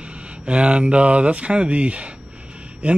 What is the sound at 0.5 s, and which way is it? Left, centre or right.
Speech, right.